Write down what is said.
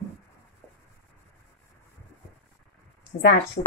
زردچوبه.